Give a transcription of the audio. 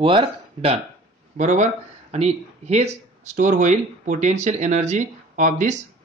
Work done, बरोबर? आणि हेच स्टोअर होईल potential energy of this.